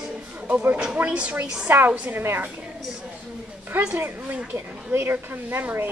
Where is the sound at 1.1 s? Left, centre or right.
Right.